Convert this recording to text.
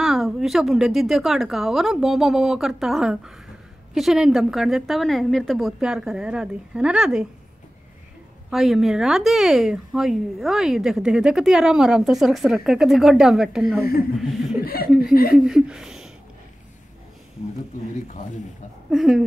इसे भुंडे दीदे काट का होगा ना, बो बो बो करता, किसी ने धमकान देता बने। मेरे तो बहुत प्यार करे है राधे, है ना राधे? आइए मेरे राधे, आइए आइए, देख देख देख, कति आराम आराम तो सरक सरक कर कति गोड्डा बैठन ना होगा। तू मेरी खाज नहीं।